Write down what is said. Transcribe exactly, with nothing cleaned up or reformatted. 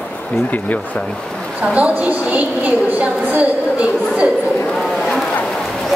零点六三。场中进行第五项次第四组。